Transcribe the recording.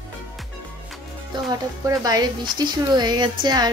তো হঠাৎ করে বাইরে বৃষ্টি শুরু হয়ে গেছে, আর